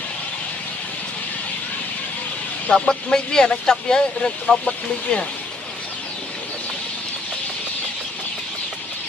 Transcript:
តែបិទថ្មិចវាណាចាប់វារឿងក្តោបបិទថ្មិចវា។